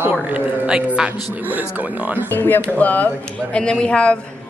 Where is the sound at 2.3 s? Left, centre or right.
Left.